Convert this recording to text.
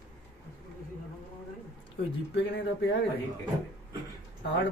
ඔය ජිප් එක නේද අපි ආවේ? ජිප් එක. ආවට.